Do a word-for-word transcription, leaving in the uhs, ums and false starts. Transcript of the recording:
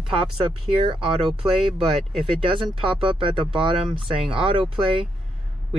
Pops up here, autoplay, but if it doesn't pop up at the bottom saying autoplay, we